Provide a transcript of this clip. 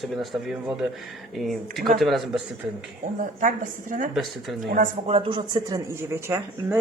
Sobie nastawiłem wodę i tylko tym razem bez cytrynki. Tak, bez cytryny? Bez cytryny. U nas w ogóle dużo cytryn idzie, wiecie? My